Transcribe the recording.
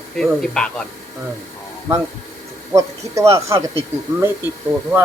ที่ปากก่อน เออ มัน ว่าคิดว่าข้าวจะติดตูดไม่ติดตูดเพราะว่า